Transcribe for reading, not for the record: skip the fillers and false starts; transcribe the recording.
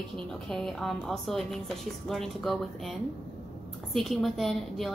Okay. Also, it means that she's learning to go within, seeking within, dealing.